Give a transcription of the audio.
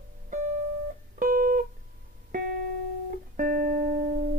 (no speech)